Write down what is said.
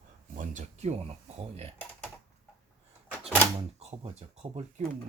먼저 끼워 놓고, 예. 전면 커버죠. 커버를 끼우면.